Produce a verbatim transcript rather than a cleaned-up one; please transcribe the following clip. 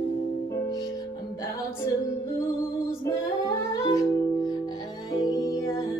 I'm about to lose my.